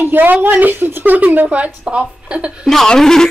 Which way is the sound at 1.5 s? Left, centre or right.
Right.